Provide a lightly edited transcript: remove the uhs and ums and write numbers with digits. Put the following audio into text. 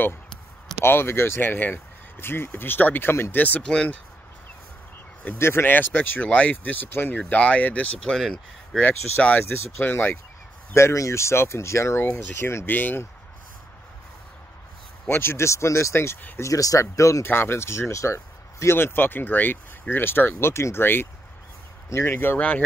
All of it goes hand in hand. If you start becoming disciplined in different aspects of your life, discipline your diet, discipline and your exercise, discipline like bettering yourself in general as a human being. Once you're disciplined those things, you're going to start building confidence because you're going to start feeling fucking great. You're going to start looking great. And you're going to go around here.